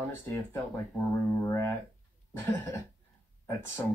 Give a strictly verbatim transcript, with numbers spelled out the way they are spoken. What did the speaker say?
Honesty, it felt like where we were at at some.